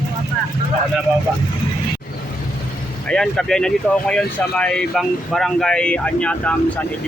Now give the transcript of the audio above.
Ako na bababa. Ayan, kabiyahe, nandito ako ngayon sa may barangay Anyatam, San.